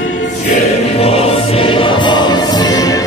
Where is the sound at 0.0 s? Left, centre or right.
Left.